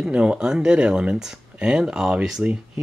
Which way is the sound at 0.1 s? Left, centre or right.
Centre.